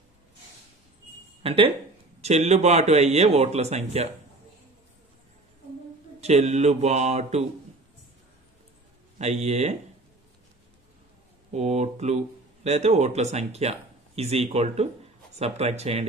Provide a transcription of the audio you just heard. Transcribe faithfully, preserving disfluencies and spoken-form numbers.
అంటే చెల్లుబాటు అయ్యే ఓట్ల సంఖ్య, చెల్లుబాటు అయ్యే ఓట్లు లేకపోతే ఓట్ల సంఖ్య is equal to subtract చేయండి.